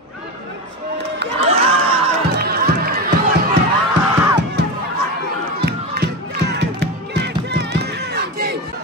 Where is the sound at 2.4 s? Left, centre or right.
Right.